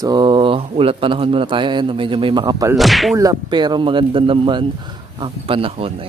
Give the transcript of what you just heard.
So, ulat panahon muna tayo. Ayan, medyo may makapal na ulap pero maganda naman ang panahon.